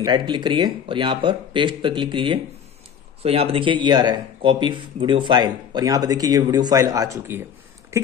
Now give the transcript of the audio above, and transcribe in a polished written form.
Right click करिए और यहाँ पर पेस्ट पर क्लिक कीजिए। सो यहाँ पर देखिए ये आ रहा है copy video file और यहाँ पर देखिए ये वीडियो फाइल आ चुकी है, ठीक।